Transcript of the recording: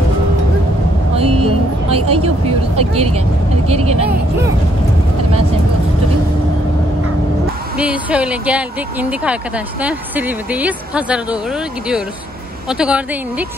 Ay ay ay yapıyoruz. Ay geri gel. Hadi geri gel anneciğim. Hadi ben seni bir oturtayım. Biz şöyle geldik, indik arkadaşlar. Silivri'deyiz. Pazara doğru gidiyoruz. Otogarda indik.